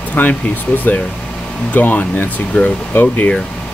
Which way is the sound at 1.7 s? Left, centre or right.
Left.